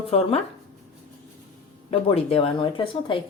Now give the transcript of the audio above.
ફ્લોરમાં ડબોળી દેવાનું, એટલે શું થાય?